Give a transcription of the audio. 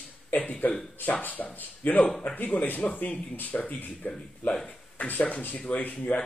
ethical substance. You know, Antigone is not thinking strategically, like in certain situation you act.